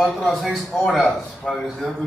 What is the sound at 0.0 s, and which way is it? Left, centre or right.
A man's voice, centre.